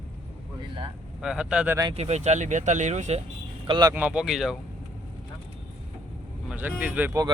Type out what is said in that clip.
હવે હતાધાર અહીંથી ભાઈ 40-42 રહ્યું છે, કલાકમાં પોગી જાવ. જગદીશભાઈ પોગા.